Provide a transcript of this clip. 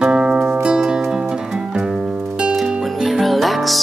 When we relax.